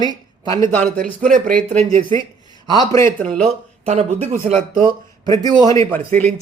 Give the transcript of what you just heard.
తన్ని తాను తెలుసుకునే ప్రయత్నం చేసి ఆ ప్రయత్నంలో తన బుద్ధి కుశలతతో ప్రతి ఊహని పరిశీలించి.